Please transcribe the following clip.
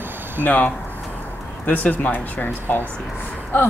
No. This is my insurance policy. Oh.